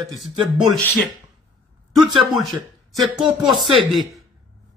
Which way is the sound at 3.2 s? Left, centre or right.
Centre.